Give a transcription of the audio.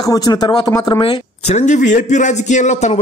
వచ్చిన తర్వాత మాత్రమే చిరంజీవి ఏపీ రాజకీయాల్లో తన